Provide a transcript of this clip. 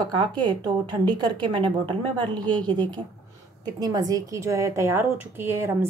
पका के तो ठंडी करके मैंने बोतल में भर ली है। ये देखें कितनी मज़े की जो है तैयार हो चुकी है।